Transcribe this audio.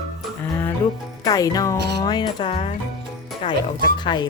รูปไก่น้อยนะจ๊ะ ไก่ออกจากไข่